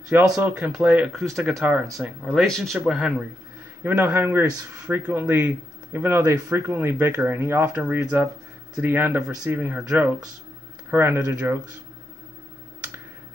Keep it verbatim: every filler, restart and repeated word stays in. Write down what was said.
She also can play acoustic guitar and sing. Relationship with Henry. Even though Henry is frequently, even though they frequently bicker and he often reads up to the end of receiving her jokes, her end of the jokes.